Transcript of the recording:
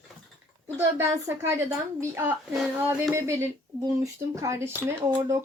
Bu da ben Sakarya'dan bir AVM bulmuştum kardeşime. O orada.